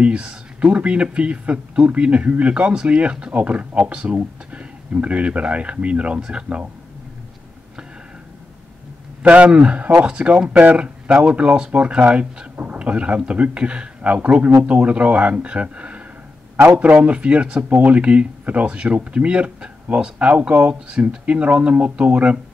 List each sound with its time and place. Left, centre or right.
0.0 s speech: right
9.2 s speech: right